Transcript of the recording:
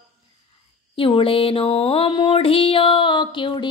ಇವಳೇನೋ ಮೂಢಿಯೋ ಕಿವುಡಿ.